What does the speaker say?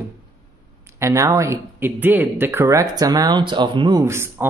And now it did the correct amount of moves.